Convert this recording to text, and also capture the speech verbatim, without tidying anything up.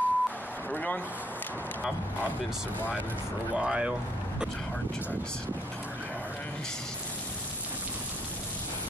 Where are we going? I've, I've been surviving for a while. Hard drugs. Hard, hard.